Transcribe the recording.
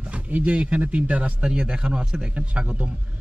এই যে এখানে তিনটা রাস্তা নিয়ে দেখানো আছে, দেখেন স্বাগতম।